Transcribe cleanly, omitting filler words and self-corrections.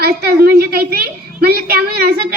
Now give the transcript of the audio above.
असतंच, म्हणजे काहीतरी म्हणलं त्यामधून असं.